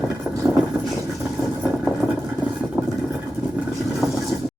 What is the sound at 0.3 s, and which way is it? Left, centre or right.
Vehicle, centre.